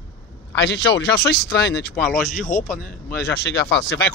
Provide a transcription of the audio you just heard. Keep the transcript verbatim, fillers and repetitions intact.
Aí a gente já, já achou estranho, né? Tipo uma loja de roupa, né? Mas já chega e fala, você vai